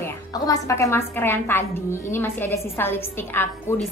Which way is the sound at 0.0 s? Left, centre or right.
Centre.